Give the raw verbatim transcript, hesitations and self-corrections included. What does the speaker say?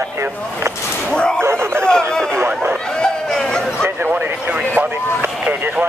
Two. Go for medic engine fifty-one. Engine one eighty-two responding. Okay, just one.